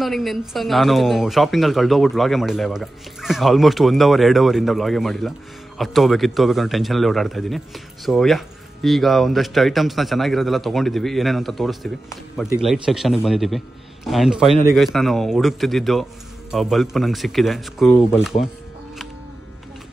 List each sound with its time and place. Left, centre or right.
0.0 s a man's voice: centre